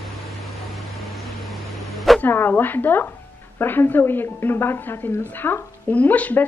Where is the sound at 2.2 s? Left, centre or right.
Left.